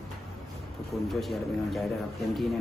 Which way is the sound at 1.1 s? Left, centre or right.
Centre.